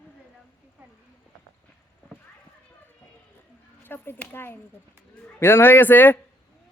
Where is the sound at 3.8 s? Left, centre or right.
Left.